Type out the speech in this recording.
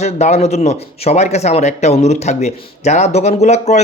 দাঁড়ানোর জন্য সবার কাছে আমার একটা অনুরোধ থাকবে, যারা দোকানগুলো ক্রয়।